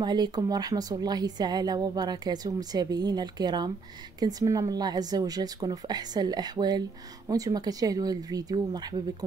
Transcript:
عليكم ورحمة الله تعالى وبركاته. متابعينا الكرام، كنتمنى من الله عز وجل تكونوا في أحسن الأحوال وأنتم كتشاهدوا هذا الفيديو. مرحبا بكم.